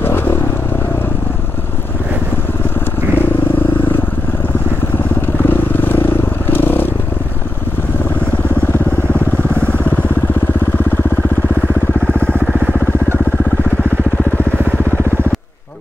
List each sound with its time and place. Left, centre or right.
0.0 s vehicle: left
3.2 s vehicle: left
5.4 s vehicle: left
12.1 s vehicle: centre
12.4 s vehicle: centre